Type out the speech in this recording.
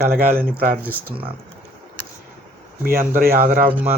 కలగాలని ప్రార్థిస్తున్నాను. మీ అందరి ఆదరాభిమానం.